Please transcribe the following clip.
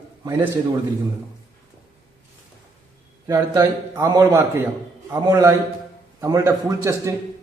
Minus ചെയ്ത് കൊടുത്തിരിക്കുന്നത്. ഇനി അടുത്തായി ആമോൾ മാർക്ക് ചെയ്യാം. ആമോളിനായി നമ്മളുടെ ഫുൾ ചെസ്റ്റ്.